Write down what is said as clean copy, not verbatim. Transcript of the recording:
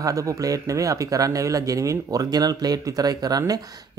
හදපු ප්ලේට් නෙමෙයි. අපි කරන්නේ ඇවිල්ලා genuine original plate විතරයි කරන්නේ.